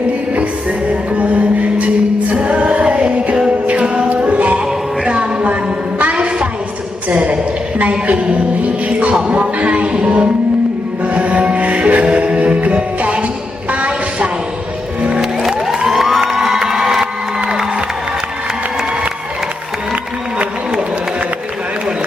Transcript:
พิเศษกว่าที่เธอให้กับเขา และรางวัลป้ายไฟสุดเจิดในปีนี้ขอมอบให้ แก๊งป้ายไฟ ขึ้นมาให้หมดเลยขึ้นมาให้หมด